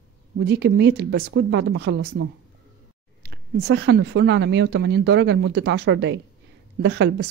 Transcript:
ودي كمية البسكوت بعد ما خلصناها. نسخن الفرن على 180 درجة لمدة 10 دقايق. ندخل البسكوت.